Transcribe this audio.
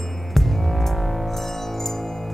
(no speech)